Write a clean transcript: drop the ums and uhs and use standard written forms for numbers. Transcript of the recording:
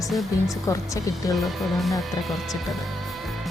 Beans കുറച്ചേ കിട്ടിയുള്ളൂ, അപ്പോൾ അതുകൊണ്ട് അത്ര കുറച്ചിട്ടത്.